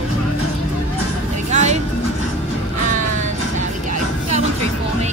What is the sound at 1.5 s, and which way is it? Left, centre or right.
Vehicle, right.